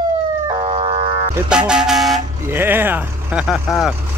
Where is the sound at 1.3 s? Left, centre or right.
Centre.